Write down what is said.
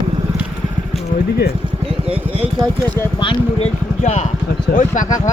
ওইদিকে এইটা হচ্ছে পানমুড়, এই পূজা। আচ্ছা। ওই পাকা ঘর।